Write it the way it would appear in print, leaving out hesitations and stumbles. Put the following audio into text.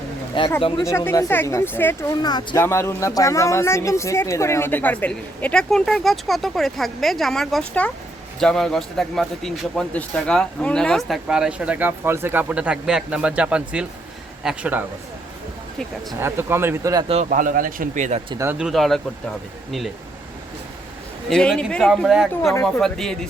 একদম। সবগুলোর সাথে কিন্তু একদম সেট ওড়না আছে। জামার ওড়না, পায়জামা জামা ওড়না একদম সেট করে নিতে পারবেন। এটা কোনটার গজ কত করে থাকবে জামার গজটা? জামার গজটা থাকবে মাত্র 350 টাকা, রুন্না ওড়না? গজ থাকবে 250 টাকা, ফলসের কাপড়টা থাকবে 1 number Japan silk 100 টাকা গজ। ঠিক আছে। এত কমের ভিতরে এত ভালো কালেকশন পেয়ে যাচ্ছে, তারা দ্রুত অর্ডার করতে হবে নিলে। এগুলো কিন্তু আমরা একদম অফার দিয়ে দিচ্ছি।